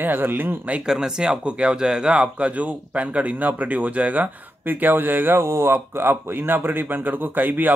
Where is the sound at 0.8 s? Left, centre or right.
Centre.